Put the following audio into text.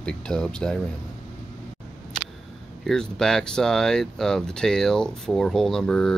Big Tubbz Diorama. Here's the back side of the tail for hole number